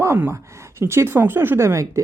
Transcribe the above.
Tamam mı? Şimdi çift fonksiyon şu demekti.